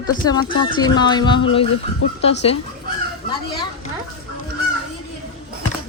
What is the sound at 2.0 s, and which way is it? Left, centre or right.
Speech, left.